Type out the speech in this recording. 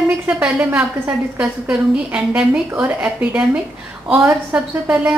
से पहले मैं आपके साथ डिस्कस करूंगी एंडेमिक और एपिडेमिक। और सबसे पहले